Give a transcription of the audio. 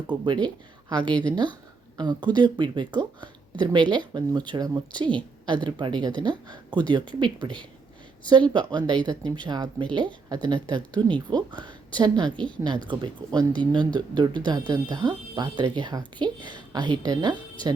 ಹೋಗಬೇಡಿ. ಹಾಗೆ ಇದನ್ನು ಕುದಿಯೋಕೆ ಬಿಡಬೇಕು. ಇದ್ರ ಮೇಲೆ ಒಂದು ಮುಚ್ಚಳ ಮುಚ್ಚಿ ಅದ್ರ ಪಾಡಿಗೆ ಅದನ್ನು ಕುದಿಯೋಕ್ಕೆ ಬಿಟ್ಬಿಡಿ. ಸ್ವಲ್ಪ ಒಂದು 5-10 ನಿಮಿಷ ಆದಮೇಲೆ ಅದನ್ನು ತೆಗೆದು ನೀವು ಚೆನ್ನಾಗಿ ನಾದ್ಕೋಬೇಕು. ಇನ್ನೊಂದು ದೊಡ್ಡದಾದಂತಹ ಪಾತ್ರೆಗೆ ಹಾಕಿ ಆ ಹಿಟ್ಟನ್ನು.